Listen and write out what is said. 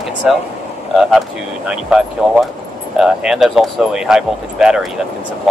Itself up to 95 kilowatt, and there's also a high voltage battery that can supply.